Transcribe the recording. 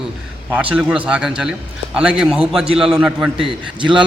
పాఠశాలలు కూడా సహకరించాలి. అలాగే మహబూబాబాద్ జిల్లాలో ఉన్నటువంటి జిల్లాలో.